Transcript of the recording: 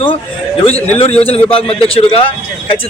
నెల్లూరు యువజన విభాగం అధ్యక్షుడిగా ఖచ్చితంగా.